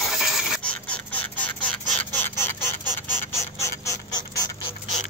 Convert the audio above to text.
(no speech)